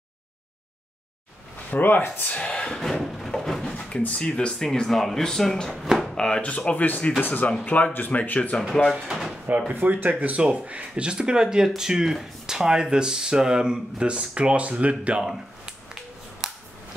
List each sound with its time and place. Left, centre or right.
1.7 s speech: left
2.3 s a sound: left; by 3.7 s centre
3.7 s speech: left
4.7 s speech: centre
5.9 s drawer open or close: centre
6.1 s speech: centre; by 8.5 s left
9.8 s speech: right
15.2 s finger snapping: centre